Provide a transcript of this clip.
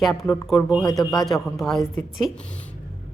Upload করব হয়তো বা যখন ভয়েস দিচ্ছি।